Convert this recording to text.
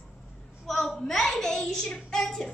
Well, maybe you should have entered.